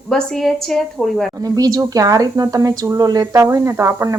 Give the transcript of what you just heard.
બસ એ છે થોડી વાર. અને બીજું કે આ રીતનો તમે ચૂલો લેતા હોય ને તો આપણને.